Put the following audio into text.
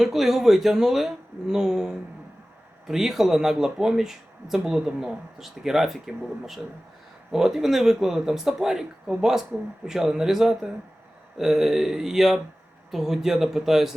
І коли його витягнули, ну, приїхала нагла поміч. Це було давно, це ж такі рафіки були машини. От, і вони виклали там стопарик, колбаску, почали нарізати. Я того діда питаюся.